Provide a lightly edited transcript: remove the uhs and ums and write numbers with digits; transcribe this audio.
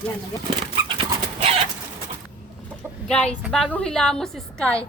Yan. Guys, bagong hilamos si Sky.